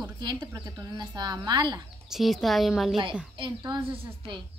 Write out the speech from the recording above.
Urgente porque tu nena estaba mala. Sí, estaba bien malita. Vaya, entonces,